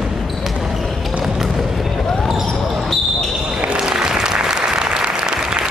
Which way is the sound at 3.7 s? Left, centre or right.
Centre.